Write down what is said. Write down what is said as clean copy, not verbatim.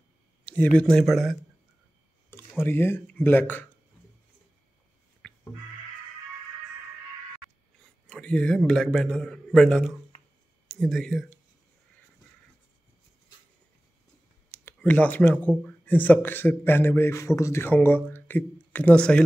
ये भी उतना ही बड़ा है। और ये ब्लैक, और ये है ब्लैक बैंडाना। ये देखिए, फिर लास्ट में आपको इन सब से पहने हुए एक फ़ोटोज़ दिखाऊंगा कि कितना सही।